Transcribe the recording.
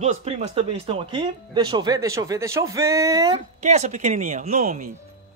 Duas primas também estão aqui. Deixa eu ver, deixa eu ver, deixa eu ver. Quem é essa pequenininha? O nome?